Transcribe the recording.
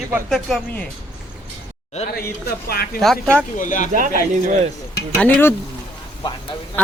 फक्त कमी आहे. टाक टाक अनिरुद्ध.